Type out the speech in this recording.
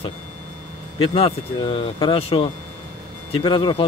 15, хорошо. Температура.